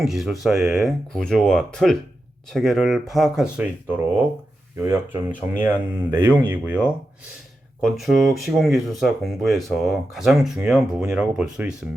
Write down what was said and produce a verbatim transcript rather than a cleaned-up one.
기술사의 구조와 틀, 체계를 파악할 수 있도록 요약 좀 정리한 내용이고요. 건축 시공기술사 공부에서 가장 중요한 부분이라고 볼 수 있습니다.